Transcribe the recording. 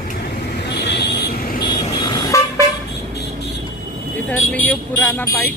इधर में ये पुराना बाइक।